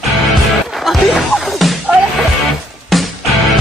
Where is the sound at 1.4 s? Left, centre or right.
Centre.